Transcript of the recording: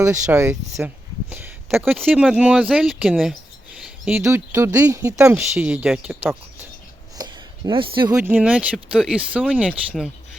Лишається. Так оці мадмуазелькіни йдуть туди і там ще їдять. Отак от. У нас сьогодні начебто і сонячно.